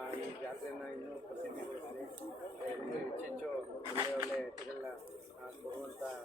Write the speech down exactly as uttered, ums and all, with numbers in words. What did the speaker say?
ಈ ಜಾತ್ರೆನ ಇನ್ನೂ ಪ್ರಸಿದ್ಧಿಗೊಳಿಸಲಿ, ಇನ್ನೂ ಹೆಚ್ಚೆಚ್ಚು ಒಳ್ಳೆ ಒಳ್ಳೆ ಎತ್ತುಗಳನ್ನ ಕೊಡುವಂಥ.